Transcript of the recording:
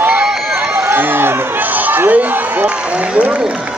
And straight from.